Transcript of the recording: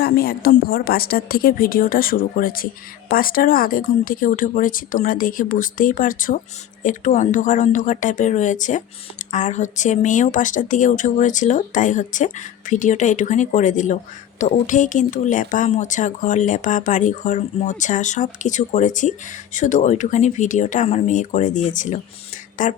আমি একদম ভোর 5টার থেকে ভিডিওটা শুরু করেছি। 5টারও আগে ঘুম থেকে উঠে পড়েছি, তোমরা দেখে বুঝতেই পারছো একটু অন্ধকার অন্ধকার টাইপের রয়েছে। আর হচ্ছে মেয়েও 5টার দিকে উঠে পড়েছিল, তাই হচ্ছে ভিডিওটা একটুখানি করে দিল। তো উঠেই কিন্তু লেপা মোছা, ঘর লেপা, বাড়ি ঘর মোছা সব কিছু করেছি, শুধু ওইটুখানি ভিডিওটা আমার মেয়ে করে দিয়েছিল। তারপর।